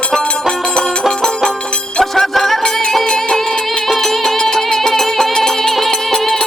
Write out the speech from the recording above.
ও Sajani.